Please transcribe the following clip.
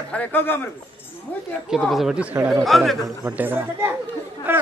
अरे को गाम रे? के तो बस वटीस खड़ा रहो, थोड़ा भट्टे का। अरे।